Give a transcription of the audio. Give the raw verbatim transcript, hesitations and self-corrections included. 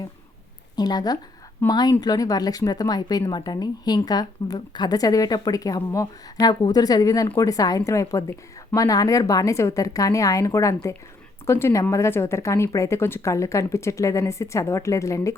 ఇలాగా మా ఇంట్లోని వరలక్ష్మి వ్రతం అయిపోయిందన్నమాట అండి. ఇంకా కథ చదివేటప్పటికి అమ్మో, నా కూతురు చదివింది అనుకోండి సాయంత్రం అయిపోద్ది. మా నాన్నగారు బాగానే చదువుతారు, కానీ ఆయన కూడా అంతే, కొంచెం నెమ్మదిగా చదువుతారు. కానీ ఇప్పుడైతే కొంచెం కళ్ళు కనిపించట్లేదు అనేసి చదవట్లేదులేండి.